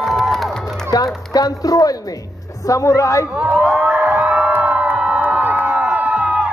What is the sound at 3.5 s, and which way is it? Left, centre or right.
Crowd, centre.